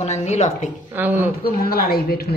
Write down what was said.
నీళ్ళు వస్తాయి. అందుకు ముందలాడ పెట్టుకుని.